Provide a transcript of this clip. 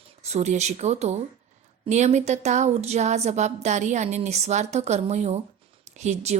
सूर्य शिकवतो, नियमितता, ऊर्जा, जबाबदारी आणि निस्वार्थ कर्मयोग ही.